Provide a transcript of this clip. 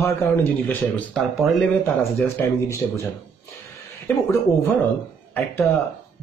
হওয়ার কারণে জিনিসগুলো শেয়ার করছে। তারপরের লেভেলে তারা আছে যারা স্প্যামিং জিনিসটা বোঝে না। এবং ওটা ওভারঅল একটা।